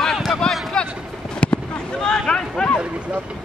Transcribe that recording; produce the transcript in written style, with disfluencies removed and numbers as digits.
Hat geklappt.